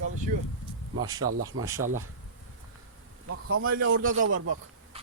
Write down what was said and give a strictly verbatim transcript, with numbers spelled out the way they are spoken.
Çalışıyor. Maşallah maşallah. Bak kamelya orada da var bak.